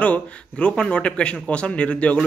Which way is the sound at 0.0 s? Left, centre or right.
Left.